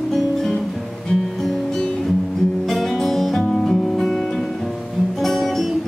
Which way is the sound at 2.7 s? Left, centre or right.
Centre.